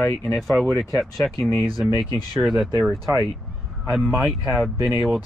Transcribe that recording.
And if I would have kept checking these and making sure that they were tight, I might have been able